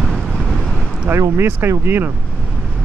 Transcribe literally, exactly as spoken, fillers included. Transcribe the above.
Aí o Misca e o Guina.